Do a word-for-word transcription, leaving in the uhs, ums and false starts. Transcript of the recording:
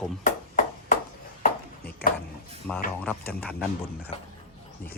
ผม ในการมารองรับจันทันด้านบนนะครับ นี่คือ